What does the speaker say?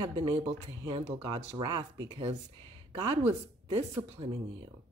Have been able to handle God's wrath because God was disciplining you.